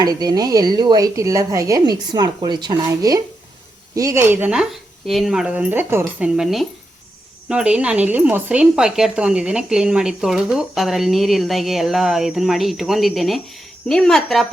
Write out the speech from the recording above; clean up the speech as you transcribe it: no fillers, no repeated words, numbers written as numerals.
ಮಾಡಿದ್ದೇನೆ. ಎಲ್ಲೂ ವೈಟ್ ಇಲ್ಲದ ಹಾಗೆ ಮಿಕ್ಸ್ ಮಾಡ್ಕೊಳ್ಳಿ ಚೆನ್ನಾಗಿ. ಈಗ ಇದನ್ನು ಏನು ಮಾಡೋದಂದರೆ ತೋರಿಸ್ತೇನೆ ಬನ್ನಿ. ನೋಡಿ, ನಾನಿಲ್ಲಿ ಮೊಸರಿನ ಪ್ಯಾಕೆಟ್ ತೊಗೊಂಡಿದ್ದೇನೆ. ಕ್ಲೀನ್ ಮಾಡಿ ತೊಳೆದು ಅದರಲ್ಲಿ ನೀರು ಇಲ್ದಾಗೆ ಎಲ್ಲ ಇದನ್ನು ಮಾಡಿ ಇಟ್ಕೊಂಡಿದ್ದೇನೆ. ನಿಮ್ಮ ಹತ್ರ.